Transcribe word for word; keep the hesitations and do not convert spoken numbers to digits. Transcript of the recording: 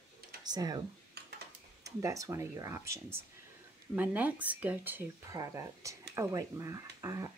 So that's one of your options. My next go-to product, oh wait, my uh,